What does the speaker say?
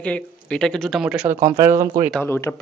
এটাকে যদি আমরা ওটার সাথে কম্প্যারিজন করি তাহলে ওইটার।